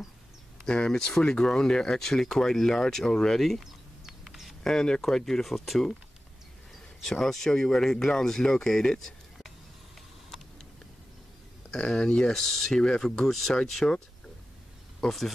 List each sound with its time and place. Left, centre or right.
0.7 s speech: centre
4.6 s speech: centre
7.0 s speech: centre
11.9 s speech: centre
13.8 s speech: centre
15.0 s speech: centre